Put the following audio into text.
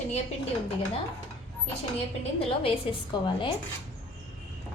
శనగపిండి ఉంది కదా, ఈ శనగపిండి ఇందులో వేసేసుకోవాలి.